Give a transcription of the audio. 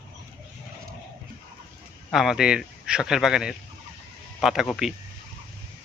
আমাদের শখের বাগানের পাতাকপি।